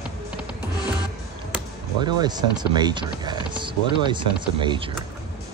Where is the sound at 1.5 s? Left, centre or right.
Centre.